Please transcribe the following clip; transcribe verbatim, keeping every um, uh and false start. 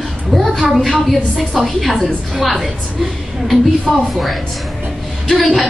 We're a carbon copy of the sex doll he has in his closet, and we fall for it. Driven by